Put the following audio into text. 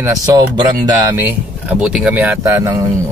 Na sobrang dami. Abutin kami ata ng